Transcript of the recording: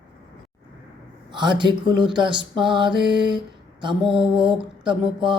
అధికులు తస్మాదే తమోవోక్తముపా.